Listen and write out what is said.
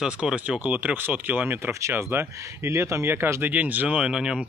Со скоростью около 300 км в час, да? И летом я каждый день с женой на нем.